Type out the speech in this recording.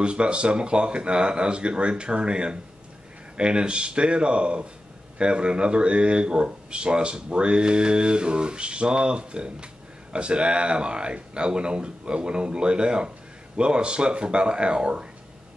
It was about 7 o'clock at night, and I was getting ready to turn in. And instead of having another egg or a slice of bread or something, I said, I'm all right. I went on to lay down. Well, I slept for about an hour.